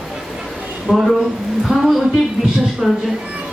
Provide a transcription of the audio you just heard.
বরং ধর্ম ওইটাই বিশ্বাস করে যে।